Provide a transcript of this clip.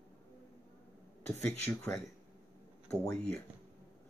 to fix your credit for 1 year.